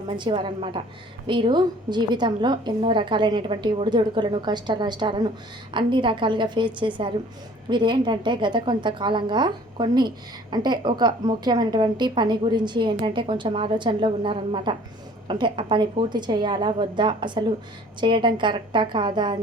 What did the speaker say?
మంచివారనమాట. వీరు జీవితంలో ఎన్నో రకాలైనటువంటి ఒడిదుడుకులను, కష్ట నష్టాలను అన్ని రకాలుగా ఫేస్ చేశారు. వీరేంటంటే గత కొంతకాలంగా కొన్ని అంటే ఒక ముఖ్యమైనటువంటి పని గురించి ఏంటంటే కొంచెం ఆలోచనలో ఉన్నారనమాట. అంటే ఆ పని పూర్తి చేయాలా వద్దా, అసలు చేయడం కరెక్టా కాదా అని.